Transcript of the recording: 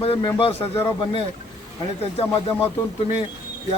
Member Sarjerao बन्ने आणि त्यांच्या माध्यमातून तुम्ही या.